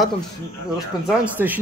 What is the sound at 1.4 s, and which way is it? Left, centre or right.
Speech, centre.